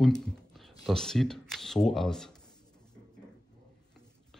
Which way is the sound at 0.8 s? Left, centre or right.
Centre.